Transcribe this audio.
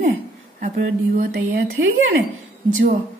ને આપણો દીવો તૈયાર થઈ ગયો ને? જુઓ.